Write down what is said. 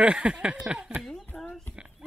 Kiitos.